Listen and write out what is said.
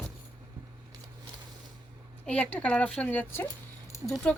এই একটা colour option যাচ্ছে, দুটো।